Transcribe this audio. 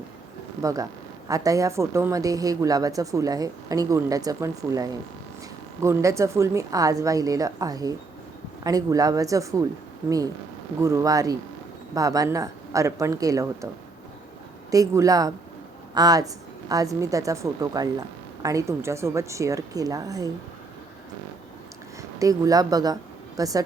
बघा, आता ह्या फोटोमध्ये हे गुलाबाचं फूल आहे आणि गोंड्याचं पण फूल आहे. गोंड्याचं फूल मी आज वाहिलेलं आहे आणि गुलाबाचं फूल मी गुरुवारी बाबांना अर्पण केलं होतं. ते गुलाब आज मी त्याचा फोटो काढला आणि तुमच्यासोबत शेअर केला आहे. ते गुलाब बघा कसं.